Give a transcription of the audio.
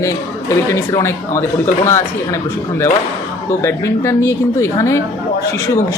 Table টেনিসের অনেক আমাদের পরিকল্পনা আছে এখানে প্রশিক্ষণ দেওয়ার। তো ব্যাডমিন্টন নিয়ে কিন্তু এখানে শিশু এবং